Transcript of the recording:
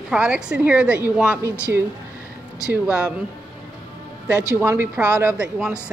Products in here that you want me to that you want to be proud of, that you want to